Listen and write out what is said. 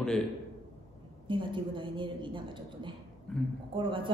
ネガティブなエネルギー、なんかちょっとね、心が。